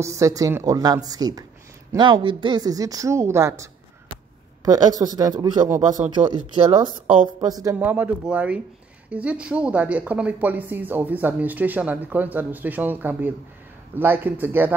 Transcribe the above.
Setting or landscape. Now, with this, is it true that ex-President Olusegun Obasanjo is jealous of President Muhammadu Buhari? Is it true that the economic policies of his administration and the current administration can be likened together?